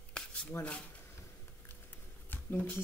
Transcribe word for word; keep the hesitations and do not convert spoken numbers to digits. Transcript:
Voilà. Donc